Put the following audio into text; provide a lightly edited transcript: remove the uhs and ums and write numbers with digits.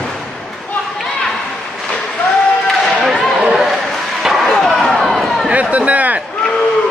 Hit the net.